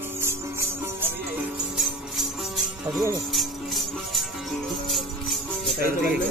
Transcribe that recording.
कर दिए।